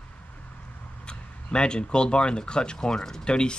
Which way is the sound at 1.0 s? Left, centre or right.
Left.